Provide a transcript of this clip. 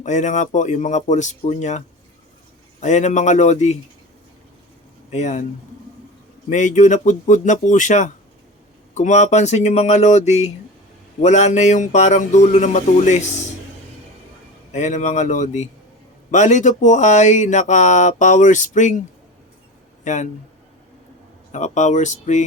Ayan na nga po, yung mga poles po niya. Ayan ang mga lodi. Ayan. Medyo napudpud na po siya. Kung mapapansin yung mga lodi, wala na yung parang dulo na matulis. Ayan ang mga lodi. Bali ito po ay naka power spring. Yan. Naka power spring.